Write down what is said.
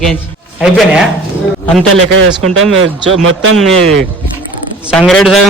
అయిపోయినాయా? అంతా లెక్క చేసుకుంటే మీరు మొత్తం మీ సంగారెడ్డి సగం.